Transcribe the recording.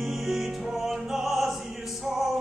Nazir.